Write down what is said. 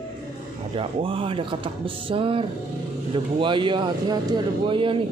Ada, wah, ada katak besar. Ada buaya, hati-hati ada buaya nih.